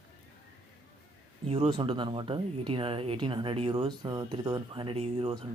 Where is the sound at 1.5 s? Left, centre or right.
Right.